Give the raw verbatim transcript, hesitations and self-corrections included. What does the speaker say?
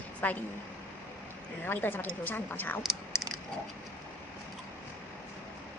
สบายดี อ่าวันนี้เตยจะมากินฟิวชั่นตอนเช้า